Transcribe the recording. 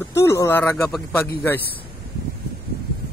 Betul olahraga pagi-pagi guys.